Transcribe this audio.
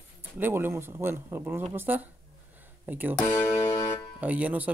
Le volvemos, bueno, lo volvemos a aplastar. Ahí quedó. Ahí ya nos